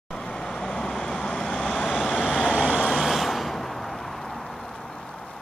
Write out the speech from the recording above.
(no speech)